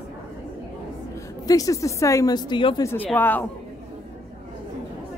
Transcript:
This is the same as the others as well.